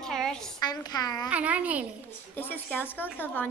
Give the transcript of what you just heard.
Cerys. I'm Cara. And I'm Hayley. This is Gaelscoil Chill.